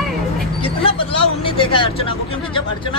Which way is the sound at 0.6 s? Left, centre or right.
Left.